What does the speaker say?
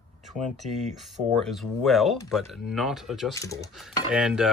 24 as well, but not adjustable. And